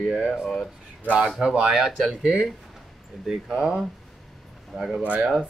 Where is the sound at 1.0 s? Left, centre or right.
Right.